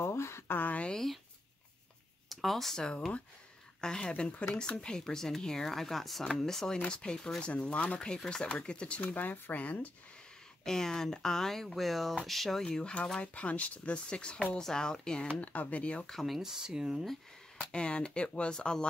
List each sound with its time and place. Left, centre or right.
0.0 s a sound: left
0.5 s a sound: left
0.8 s a sound: centre
2.2 s a woman's voice: centre; by 9.8 s left
10.6 s speech: centre
12.6 s a woman's voice: centre
16.1 s speech: centre
16.3 s speech: centre
17.6 s a woman's voice: centre